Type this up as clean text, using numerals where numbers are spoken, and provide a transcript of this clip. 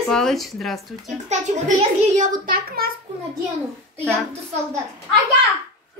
Палыч, здравствуйте. И, кстати, вот если я вот так маску надену, то я буду солдат. А я?